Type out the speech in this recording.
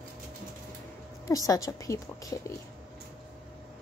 You're such a people kitty.